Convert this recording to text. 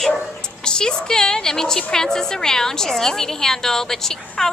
She's good. I mean, she prances around. She's easy to handle, but she